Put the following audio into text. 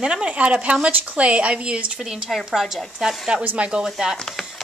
Then I'm going to add up how much clay I've used for the entire project. That was my goal with that.